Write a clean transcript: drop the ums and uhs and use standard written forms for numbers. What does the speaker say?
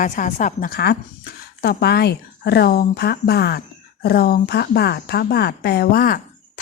ราชาศัพท์นะคะ ต่อไป รองพระบาท รองพระบาท พระบาทแปลว่า